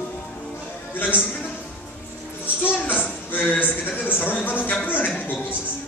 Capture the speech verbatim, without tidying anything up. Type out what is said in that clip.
De la bicicleta. Son las eh, Secretarías de Desarrollo Urbano que aprueban este tipo de cosas.